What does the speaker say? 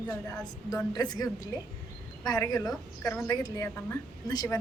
जाऊ दे, आज दोन ड्रेस घेऊन दिले. बाहेर गेलो, करवंद घेतली येताना नशिबाने.